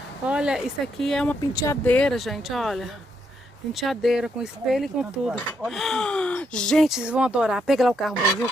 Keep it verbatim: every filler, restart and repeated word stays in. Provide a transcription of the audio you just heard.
Olha, isso aqui é uma penteadeira, gente, olha. Penteadeira com espelho e com tudo. Gente, vocês vão adorar. Pega lá o carro, viu?